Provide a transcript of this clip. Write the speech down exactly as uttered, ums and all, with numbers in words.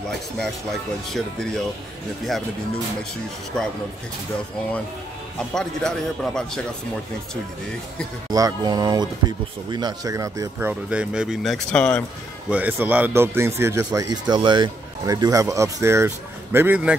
Like, smash the like button, share the video, and if you happen to be new, make sure you subscribe with notification bells on. I'm about to get out of here, but I'm about to check out some more things too, you dig? A lot going on with the people, so we're not checking out the apparel today. Maybe next time, but it's a lot of dope things here, just like East L A, and they do have an upstairs. Maybe the next